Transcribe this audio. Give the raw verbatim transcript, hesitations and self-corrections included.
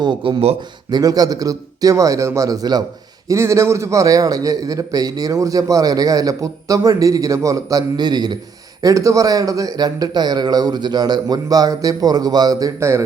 നോക്കുമ്പോൾ നിങ്ങൾക്കത് കൃത്യമായിട്ട് അത് മനസ്സിലാവും. ഇനി ഇതിനെക്കുറിച്ച് പറയുകയാണെങ്കിൽ ഇതിന്റെ പെയിൻറ്റിങ്ങിനെ കുറിച്ച് പറയാനേ കാര്യമില്ല. പുത്തൻ വണ്ടി ഇരിക്കുന്ന പോലെ തന്നെ ഇരിക്കുന്നു. എടുത്തു പറയേണ്ടത് രണ്ട് ടയറുകളെ കുറിച്ചിട്ടാണ്. മുൻഭാഗത്തെയും പുറകു ഭാഗത്തെയും ടയർ.